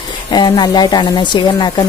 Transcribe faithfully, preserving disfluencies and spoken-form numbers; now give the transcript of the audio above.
നല്ലതായിട്ട് അണുനശീകരണമൊക്കെ.